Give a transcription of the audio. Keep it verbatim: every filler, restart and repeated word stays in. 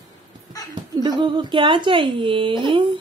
डुगू को क्या चाहिए?